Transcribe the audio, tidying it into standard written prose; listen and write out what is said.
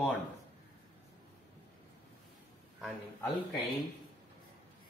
Bond. And in alkyne,